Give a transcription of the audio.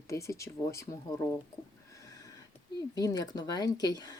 2008 року. І він як новенький.